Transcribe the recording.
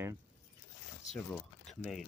And several tomatoes.